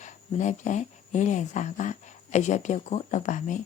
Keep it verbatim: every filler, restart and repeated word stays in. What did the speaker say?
မနက်ဖြန်နေ့လယ်စာကအရွက်ပြုတ်ကိုလုပ်ပါမယ်။